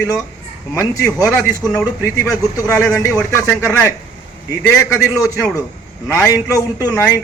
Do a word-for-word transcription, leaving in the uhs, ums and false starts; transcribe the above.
మంచి హోదా తీసుకున్నప్పుడు ప్రీతిబాయి గుర్తుకు రాలేదండి. వడితా శంకర్ నాయక్ ఇదే కదిరిలో వచ్చినప్పుడు నా ఇంట్లో ఉంటూ నా ఇంట్లో.